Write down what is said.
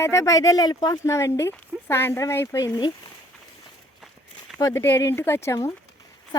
అయితే బయలుదేరి వెళ్ళిపోతున్నామండి. సాయంత్రం అయిపోయింది. పొద్దుట 7ంటికి వచ్చాము.